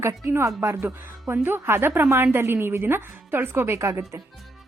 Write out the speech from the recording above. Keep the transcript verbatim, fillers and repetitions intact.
ಗಟ್ಟಿನೂ ಆಗಬಾರ್ದು. ಒಂದು ಹದ ಪ್ರಮಾಣದಲ್ಲಿ ನೀವು ಇದನ್ನು ತೊಳಸ್ಕೋಬೇಕಾಗುತ್ತೆ.